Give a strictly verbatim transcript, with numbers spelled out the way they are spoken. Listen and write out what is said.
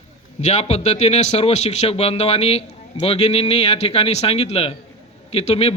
ज्या पद्धतीने सर्व शिक्षक बांधवांनी, भगिनींनी या ठिकाणी सांगितलं की तुम्ही.